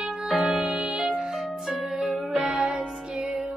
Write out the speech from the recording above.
To rescue.